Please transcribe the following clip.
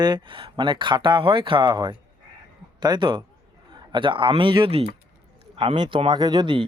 মানে খাটা হয়, খাওয়া হয়, তাই তো? আচ্ছা, আমি তোমাকে যদি।